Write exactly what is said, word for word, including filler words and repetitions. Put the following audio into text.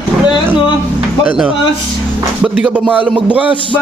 Pre, ano? Ano? Magbukas. Ba't di ka ba maalam magbukas?